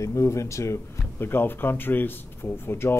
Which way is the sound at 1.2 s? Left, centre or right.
Left.